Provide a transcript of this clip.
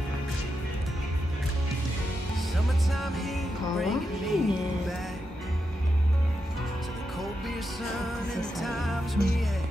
かわいいね。アクセサリー。